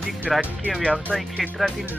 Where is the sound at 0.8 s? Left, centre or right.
Centre.